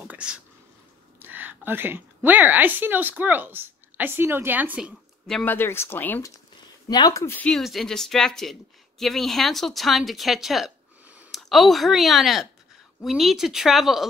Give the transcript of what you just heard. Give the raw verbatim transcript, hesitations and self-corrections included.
Focus. Okay. Where? I see no squirrels. I see no dancing, their mother exclaimed, now confused and distracted, giving Hansel time to catch up. Oh, hurry on up. We need to travel a